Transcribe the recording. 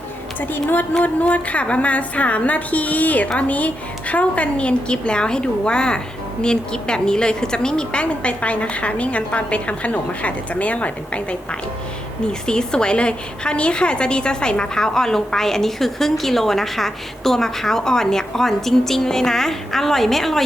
จะดีนวดนวดนวดค่ะประมาณ 3 นาที ตอนนี้เข้ากันเนียนกิฟแล้วให้ดูว่าเนียนกิฟแบบนี้เลยคือจะไม่มีแป้งเป็นไตๆนะคะ ไม่งั้นตอนไปทำขนมอะค่ะเดี๋ยวจะไม่อร่อยเป็นแป้งไตๆนี่สีสวยเลย คราวนี้ค่ะจะดีจะใส่มะพร้าวอ่อนลงไป อันนี้คือครึ่งกิโลนะคะ ตัวมะพร้าวอ่อนเนี่ยอ่อนจริง ๆ เลยนะ อร่อยไม่อร่อย